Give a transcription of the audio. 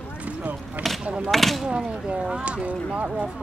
And the markers are only there to not rough.